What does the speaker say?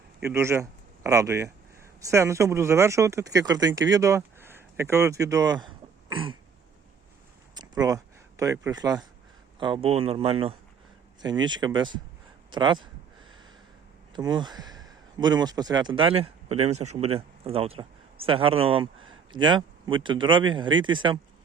І дуже радує. Все, на цьому буду завершувати таке коротеньке відео. Яке от відео про те, як пройшла, слава Богу, нормально ця нічка без втрат. Тому будемо спостерігати далі, подивимося, що буде завтра. Все, гарного вам дня, будьте здорові, грійтеся.